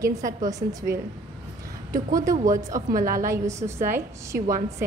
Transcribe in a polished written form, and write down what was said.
Against that person's will. To quote the words of Malala Yousufzai, she once said,